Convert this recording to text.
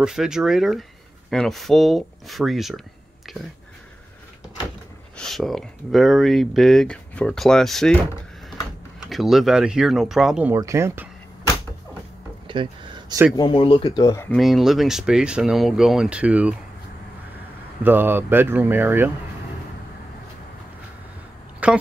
Refrigerator and a full freezer. Okay, so very big for a Class C. You could live out of here, no problem, or camp. Okay, let's take one more look at the main living space, and then we'll go into the bedroom area.